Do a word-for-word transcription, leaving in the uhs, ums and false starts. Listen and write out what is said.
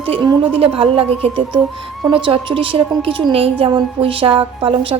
মূলো দিলে ভালো লাগে খেতে। তো কোনো চচ্চড়ি সেরকম কিছু নেই, যেমন পুঁই শাক, পালং শাক।